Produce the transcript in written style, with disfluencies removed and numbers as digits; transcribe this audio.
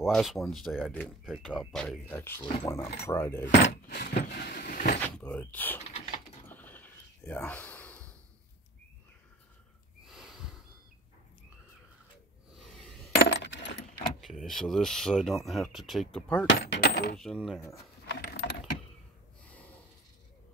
Last Wednesday I didn't pick up. I actually went on Friday. But yeah. Okay, so this I don't have to take apart. That goes in there.